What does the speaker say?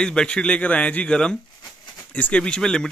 इस बेडशीट लेकर आए हैं जी गरम, इसके बीच में लिमिटेड।